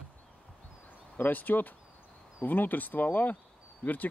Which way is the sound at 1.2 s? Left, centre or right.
Left.